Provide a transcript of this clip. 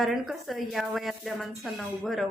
कारण कसं, या वयातल्या माणसांना उभं राहून.